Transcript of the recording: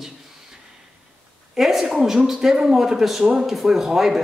Esse conjunto teve uma outra pessoa, que foi o Roy.